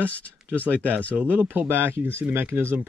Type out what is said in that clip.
Just like that. So a little pull back, you can see the mechanism.